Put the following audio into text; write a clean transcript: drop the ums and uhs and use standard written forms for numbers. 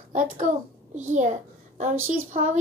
Let's go here. She's probably